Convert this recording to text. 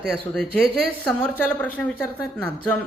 ते असू दे, जे जे समोरच्याला प्रश्न विचारतात ना.